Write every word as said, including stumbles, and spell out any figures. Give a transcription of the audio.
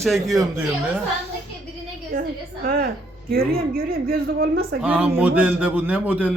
Çekiyorum diyorum ya. Sandı ki birine gösteriyor sandı. Ha, görüyorum görüyorum. Gözlük olmazsa Aha görmüyorum. modelde bu ne modeli?